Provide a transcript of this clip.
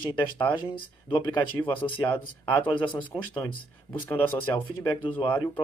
Em testagens do aplicativo associados a atualizações constantes, buscando associar o feedback do usuário.